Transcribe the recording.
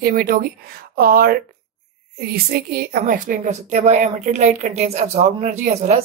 Emit होगी और इसे कि हम एक्सप्लेन कर सकते हैं by emitted light contains absorb energy as well as।